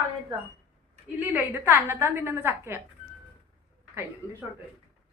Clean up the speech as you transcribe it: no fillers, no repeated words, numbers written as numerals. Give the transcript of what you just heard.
ഇല്ലില്ല, ഇത് തന്നെത്താൻ തിന്നുന്ന ചക്കയാ. കഴിഞ്ഞു, ഷോട്ട് കഴിഞ്ഞു.